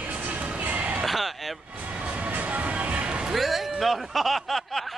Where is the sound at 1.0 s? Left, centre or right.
Centre.